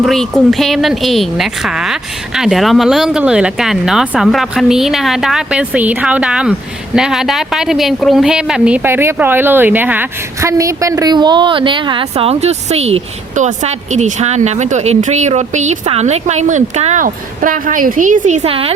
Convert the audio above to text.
บุรีกรุงเทพนั่นเองนะคะอ่ะเดี๋ยวเรามาเริ่มกันเลยละกันเนาะสำหรับคันนี้นะคะ ได้เป็นสีเทาดำนะคะ ได้ป้ายทะเบียนกรุงเทพแบบนี้ไปเรียบร้อยเลยนะคะ คันนี้เป็น Revo นะคะ2.4 ตัว Z Edition นะ เป็นตัว Entry รถปี 23 เลขไมล์19,000ราคาอยู่ที่